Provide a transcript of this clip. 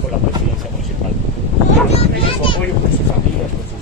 Por la presidencia municipal. Pido su apoyo por su familia, por sus